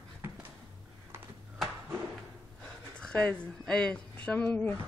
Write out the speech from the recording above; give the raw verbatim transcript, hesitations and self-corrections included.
treize. Allez, je suis à mon bout.